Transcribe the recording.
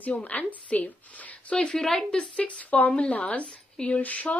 Resume and save. So if you write the 6 formulas, you'll surely